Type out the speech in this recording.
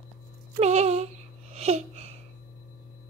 Meh.